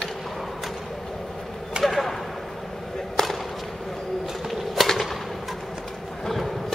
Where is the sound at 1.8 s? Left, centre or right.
Right.